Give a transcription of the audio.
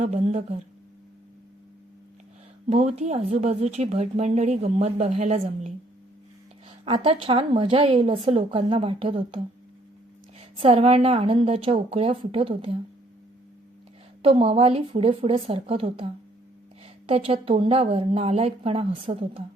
बंद कर. भोवती आजूबाजूची भटमंडळी गंमत बघायला जमली. आता छान मजा येईल असं लोकांना वाटत होतं. सर्वांना आनंदाच्या उकळ्या फुटत होत्या. तो मवाली पुढे पुढे सरकत होता. त्याच्या तोंडावर नालायकपणा हसत होता.